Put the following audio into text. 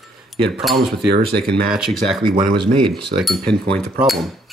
You had problems with yours, they can match exactly when it was made, so they can pinpoint the problem.